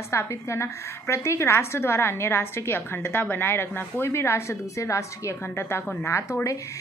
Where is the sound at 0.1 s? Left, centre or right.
Left.